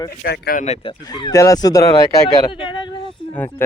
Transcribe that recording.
काय काय नाही त्याला सुधारा नाही काय करा.